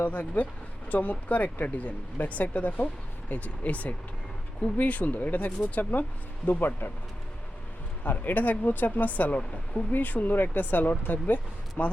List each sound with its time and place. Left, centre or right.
0.0 s speech: left
8.0 s speech: left